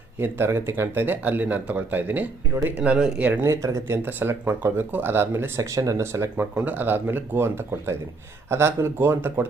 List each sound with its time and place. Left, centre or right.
0.2 s speech: right
3.4 s speech: right
6.3 s speech: right